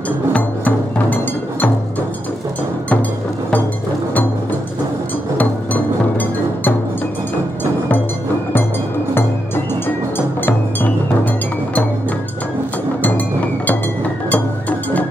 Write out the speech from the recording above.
(no speech)